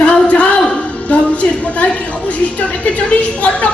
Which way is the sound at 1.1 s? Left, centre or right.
Left.